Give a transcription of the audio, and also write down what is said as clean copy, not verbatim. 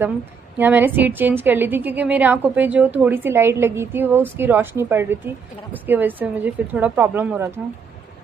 यहाँ मैंने seat change कर ली थी क्योंकि मेरी आंखों पे जो थोड़ी सी लाइट लगी थी वो उसकी रोशनी पड़ रही थी, उसकी वजह से मुझे फिर थोड़ा प्रॉब्लम हो रहा था।